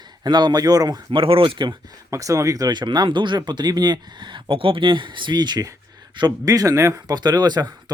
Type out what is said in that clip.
Генерал-майором Миргородським Максимом Вікторовичем. Нам дуже потрібні окопні свічі, щоб більше не повторилося.